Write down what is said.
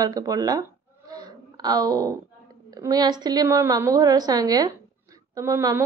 ପଡ଼ଲା। ଆଉ ମୁଇଁ ଆସିଥିଲି ମୋର୍ ମାମୁଁ ଘରର୍ ସାଙ୍ଗେ। ତ ମୋର୍ ମାମୁଁ।